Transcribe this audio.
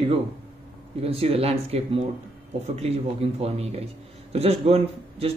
You go. You can see the landscape mode perfectly working for me, guys. So just go